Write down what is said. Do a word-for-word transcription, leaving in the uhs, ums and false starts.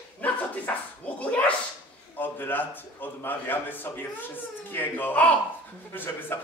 Na co ty zasługujesz? Od lat odmawiamy sobie wszystkiego, O! żeby.